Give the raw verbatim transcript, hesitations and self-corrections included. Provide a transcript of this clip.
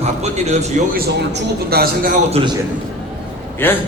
바쁜 일 없이 여기서 오늘 죽어본다 생각하고 들으셔야 됩니다. 예?